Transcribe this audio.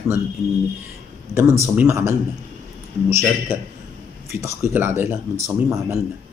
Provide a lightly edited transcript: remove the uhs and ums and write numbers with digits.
إن ده من صميم عملنا، المشاركة في تحقيق العدالة من صميم عملنا.